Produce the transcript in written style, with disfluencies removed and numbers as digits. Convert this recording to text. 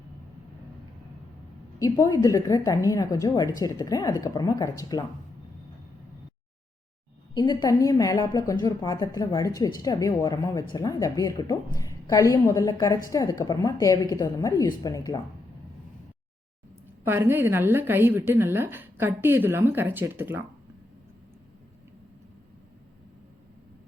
இப்போது இதில் இருக்கிற தண்ணியை நான் கொஞ்சம் வடித்து எடுத்துக்கிறேன். அதுக்கப்புறமா கரைச்சிக்கலாம். இந்த தண்ணியை மேலாப்பில் கொஞ்சம் ஒரு பாத்திரத்தில் வடித்து வச்சுட்டு அப்படியே ஓரமாக வச்சிடலாம். இது அப்படியே இருக்கட்டும். களியை முதல்ல கரைச்சிட்டு அதுக்கப்புறமா தேவைக்கு தகுந்த மாதிரி யூஸ் பண்ணிக்கலாம். பாருங்கள், இது நல்லா கை விட்டு நல்லா கட்டி எதுவும் இல்லாமல் கரைச்சி எடுத்துக்கலாம்.